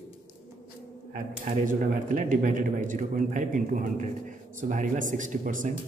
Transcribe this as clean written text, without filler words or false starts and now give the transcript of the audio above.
RA ଯେଉଁଟା ବାହାରିଥିଲା divided by 0.5 into 100, so ବାହାରିଗଲା 60%।